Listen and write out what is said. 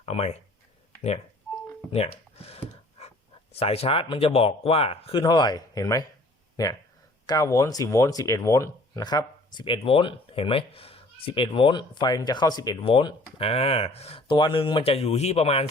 เอาใหม่ เนี่ย สายชาร์จมันจะบอกว่าขึ้นเท่าไหร่ เห็นไหมเนี่ย9โวลต์10โวลต์11โวลต์นะครับ11โวลต์เห็นไหม11โวลต์ไฟมันจะเข้า 11โวลต์ ตัวหนึ่งมันจะอยู่ที่ประมาณ